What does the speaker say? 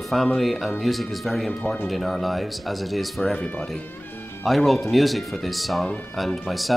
Family and music is very important in our lives, as it is for everybody. I wrote the music for this song, and myself.